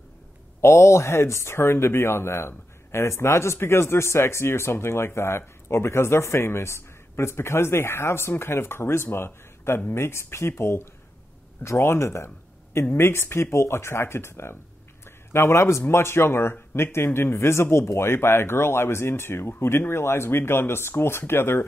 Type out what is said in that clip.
All heads turn to be on them. And it's not just because they're sexy or something like that, or because they're famous, but it's because they have some kind of charisma that makes people drawn to them. It makes people attracted to them. Now, when I was much younger, nicknamed Invisible Boy by a girl I was into who didn't realize we'd gone to school together.